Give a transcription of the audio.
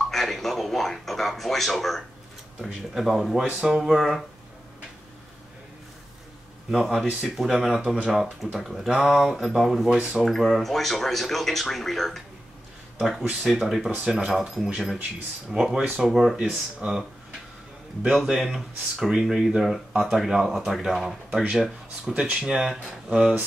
Heading level 1, about VoiceOver. Takže about VoiceOver. No a když si půjdeme na tom řádku takhle dál, about VoiceOver, VoiceOver is a built-in screen reader. Tak už si tady prostě na řádku můžeme číst. VoiceOver is a built-in screen reader a tak dál a tak dál. Takže skutečně.